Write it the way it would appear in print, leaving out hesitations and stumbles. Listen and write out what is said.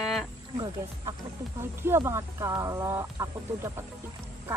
Enggak guys, aku tuh bahagia banget kalau aku tuh dapat ikan.